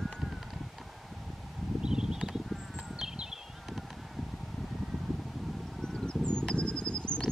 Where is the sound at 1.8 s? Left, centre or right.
Centre.